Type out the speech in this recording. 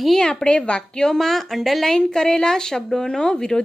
અહીં આપણે વાક્યોમાં અંડરલાઇન કરેલા શબ્દોનો વિરોધ.